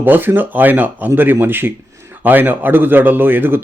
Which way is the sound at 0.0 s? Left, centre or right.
Right.